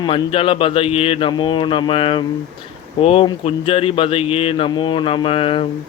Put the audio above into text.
மஞ்சளபதையே நமோ நம. ஓம் குஞ்சரிபதையே நமோ நம.